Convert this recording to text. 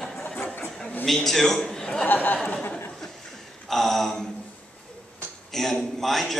Me too. And my